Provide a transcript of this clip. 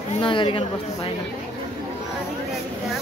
नगरिकन बस्नु पाएन।